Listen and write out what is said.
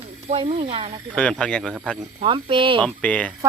ปล่อยมือยานะ เพิ่นพักยังก่อนครับพัก หอมเปรย์ หอมเปรย์